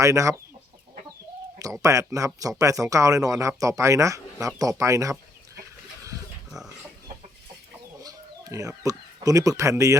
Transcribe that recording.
นะครับ28นะครับ28 29แน่นอนนะครับ ต่อไปนะครับ ต่อไปนะครับ นี่ครับปึกตัวนี้ปึกแผ่นดี